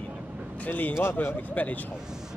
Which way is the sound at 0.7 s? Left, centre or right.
Left.